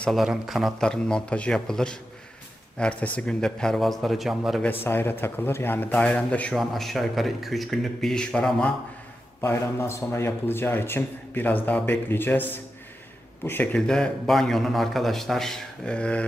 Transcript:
Masaların, kanatların montajı yapılır. Ertesi günde pervazları, camları vesaire takılır. Yani dairemde şu an aşağı yukarı 2-3 günlük bir iş var ama bayramdan sonra yapılacağı için biraz daha bekleyeceğiz. Bu şekilde banyonun arkadaşlar.